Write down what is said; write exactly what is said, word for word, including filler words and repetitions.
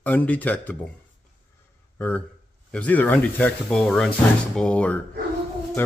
Undetectable. Or it was either undetectable or untraceable, or there.